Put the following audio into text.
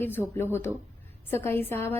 झोपलो होतो. सकाळी 6.